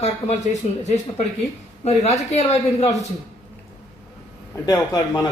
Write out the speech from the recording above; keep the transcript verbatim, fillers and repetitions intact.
కార్యక్రమాలు చేసి చేసినప్పటికీ మరి రాజకీయాల వైపు ఎందుకు రావాల్సి వచ్చింది? అంటే ఒక మన.